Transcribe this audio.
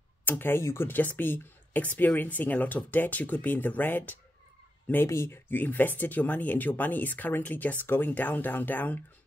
Okay, you could just be experiencing a lot of debt. You could be in the red. Maybe you invested your money and your money is currently just going down, down, down.